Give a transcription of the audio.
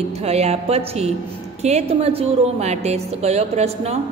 થયા પછી ખેતમજૂરો માટે કયો પ્રશ્ન?